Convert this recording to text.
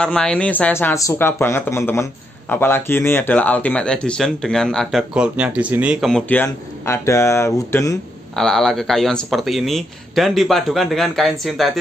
Warna ini saya sangat suka banget teman-teman. Apalagi ini adalah Ultimate Edition dengan ada goldnya di sini, kemudian ada wooden ala-ala kekayuan seperti ini, dan dipadukan dengan kain sintetis.